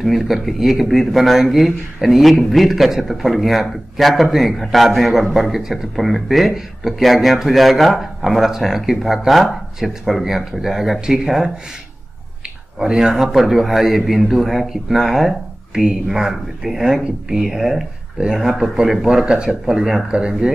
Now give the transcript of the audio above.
मिल करके एक वृत्त बनाएंगे, यानी एक वृत्त का क्षेत्रफल ज्ञात क्या करते हैं, घटा दें अगर वर्ग के क्षेत्रफल में से, तो क्या ज्ञात हो जाएगा, हमारा छायांकित भाग का क्षेत्रफल ज्ञात हो जाएगा। ठीक है, और यहाँ पर जो है ये बिंदु है कितना है, P, मान लेते हैं कि P है। तो यहाँ पर पहले वर्ग का क्षेत्रफल ज्ञात करेंगे।